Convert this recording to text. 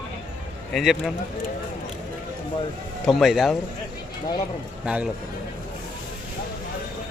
ఏం చెప్పినాం? 95. ఎవరు? నాగలాపురం. నాగలాపురం.